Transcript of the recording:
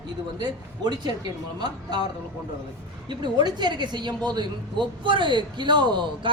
இது வந்து ஒளிச்சேர்க்கையின் மூலமாக தாவரத்தை கொண்டு வருது. இப்படி ஒளிச்சேர்க்கை செய்யும் போது ஒவ்வொரு கிலோ